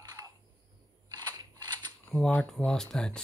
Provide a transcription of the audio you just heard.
What was that?